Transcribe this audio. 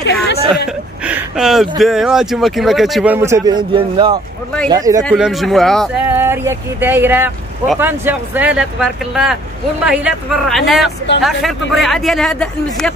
ايوا أنتم كما كتشوفوا المتابعين ديالنا، العائلة كلها مجموعة. ساريه كي دايرة وطنجه غزاله تبارك الله، والله الا تبرعنا آخر تبريعه ديال هذا المزيان.